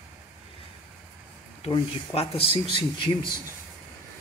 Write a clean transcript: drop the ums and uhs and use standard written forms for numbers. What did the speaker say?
Em torno de 4 a 5 centímetros.